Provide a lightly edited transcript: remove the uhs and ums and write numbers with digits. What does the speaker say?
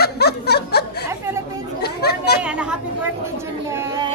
Hi, Philippines, good morning and a happy birthday, Junior.